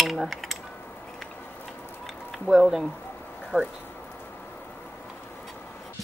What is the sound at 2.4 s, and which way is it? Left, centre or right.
Speech, centre.